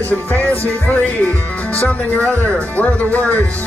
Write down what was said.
And fancy free, something or other were the words.